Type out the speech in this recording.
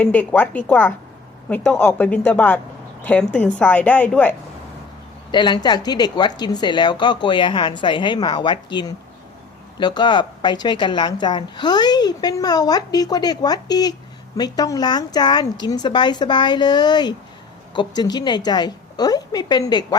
เป็นเด็กวัดดีกว่า ไม่ต้องออกไปบิณฑบาตแถมตื่นสายได้ด้วย แต่หลังจากที่เด็กวัดกินเสร็จแล้วก็โกยอาหารใส่ให้หมาวัดกิน แล้วก็ไปช่วยกันล้างจาน เฮ้ย เป็นหมาวัดดีกว่าเด็กวัดอีก ไม่ต้องล้างจานกินสบายๆเลย กบจึงคิดในใจ เอ้ย ไม่เป็นเด็กวัด